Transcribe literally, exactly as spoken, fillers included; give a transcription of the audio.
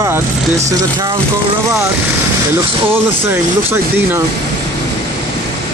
This is a town called Rabat. It looks all the same. It looks like Dina.